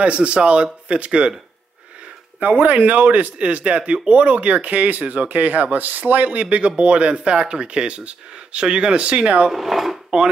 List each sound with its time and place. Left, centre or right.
0.0 s speech: right
2.4 s speech: right
6.4 s speech: right
9.5 s speech: centre